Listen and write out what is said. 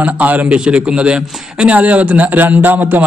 ആരംഭിച്ചിരിക്കുന്നത്. ഇനി അതേപോലെ തന്നെ രണ്ടാമത്തെ